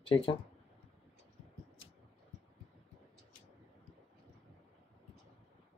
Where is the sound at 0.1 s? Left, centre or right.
Left.